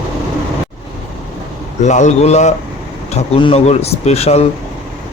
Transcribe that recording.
Lalgola Thakurnagar special.